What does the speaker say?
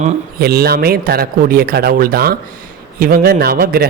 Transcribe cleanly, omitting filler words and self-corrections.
எல்லாமே தரக்கூடிய கடவுள் தான். இவங்க நவகிரக.